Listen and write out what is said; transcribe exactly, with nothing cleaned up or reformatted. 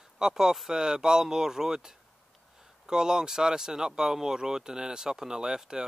Up off uh, Balmore Road, go along Saracen, up Balmore Road, and then it's up on the left there.